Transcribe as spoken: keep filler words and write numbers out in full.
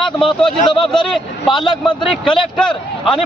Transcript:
महत्वाची जबाबदारी पालकमंत्री, कलेक्टर आणि.